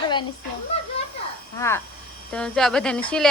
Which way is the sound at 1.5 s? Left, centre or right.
Centre.